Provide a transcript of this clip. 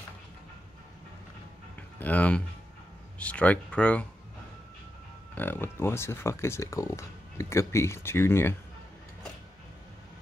Strike Pro. What the fuck is it called? The Guppy Junior.